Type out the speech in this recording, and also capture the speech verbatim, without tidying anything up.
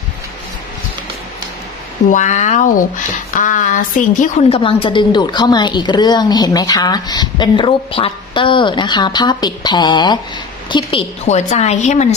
ว้าว สิ่งที่คุณกำลังจะดึงดูดเข้ามาอีกเรื่องเห็นไหมคะ เป็นรูปพลาสเตอร์นะคะ ผ้าปิดแผล ที่ปิดหัวใจให้มัน